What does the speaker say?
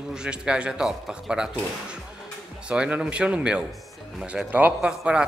Este gajo é top para reparar turbos. Só ainda não mexeu no meu, mas é top para reparar.